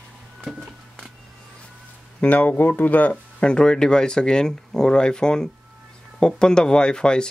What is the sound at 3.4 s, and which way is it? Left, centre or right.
Speech, centre.